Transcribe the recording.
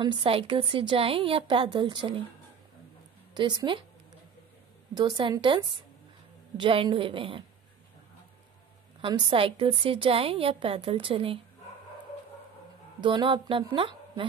हम साइकिल से जाएं या पैदल चलें। तो इसमें दो सेंटेंस ज्वाइंट हुए हुए हैं। हम साइकिल से जाएं या पैदल चलें, दोनों अपना अपना।